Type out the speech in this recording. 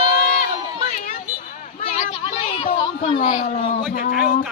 ไม่ครับ ไม่ครับไม่ตรงกรอบครับ